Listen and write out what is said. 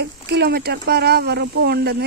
Kilometre per hour പോകണ്ടെന്ന്.